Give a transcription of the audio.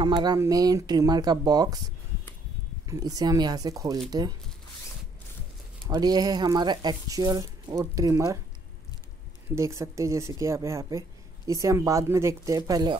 हमारा main trimmer का box, इसे हम यहाँ से खोलते हैं और ये है हमारा एक्चुअल वो ट्रिमर, देख सकते हैं जैसे कि आप यहाँ पे। इसे हम बाद में देखते हैं, पहले।